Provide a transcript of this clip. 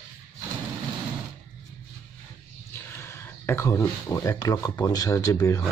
এখন 1,50,000 যে বের হয়।